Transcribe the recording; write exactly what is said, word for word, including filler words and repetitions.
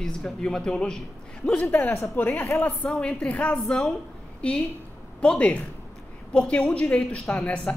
Física e uma teologia. Nos interessa, porém, a relação entre razão e poder, porque o direito está nessa